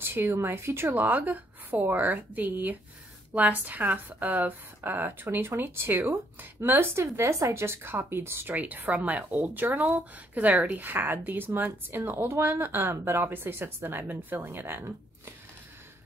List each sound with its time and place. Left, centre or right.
0.0 s speech: right